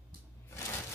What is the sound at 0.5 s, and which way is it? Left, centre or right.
Shuffling cards, left.